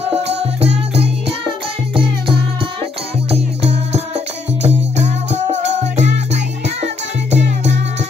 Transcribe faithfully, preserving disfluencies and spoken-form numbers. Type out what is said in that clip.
ना भैया बनवास की बात, कहो ना भैया बनवास।